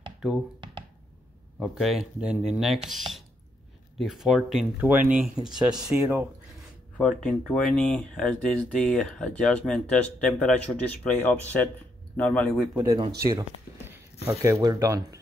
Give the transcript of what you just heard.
2. Okay, then the next, the 1420, it says 0, 1420, as this the adjustment test temperature display offset. Normally we put it on 0. Okay, we're done.